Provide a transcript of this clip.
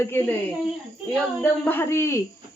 केलंय एकदम भारी.